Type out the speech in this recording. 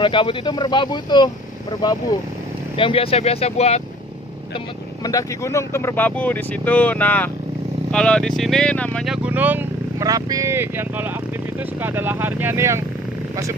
Kabut itu Merbabu tuh, Merbabu. Yang biasa-biasa buat mendaki gunung tuh Merbabu di situ. Nah, kalau di sini namanya Gunung Merapi, yang kalau aktif itu suka ada laharnya nih yang masuk.